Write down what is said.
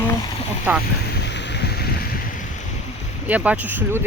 Отак. Я бачу, що люди.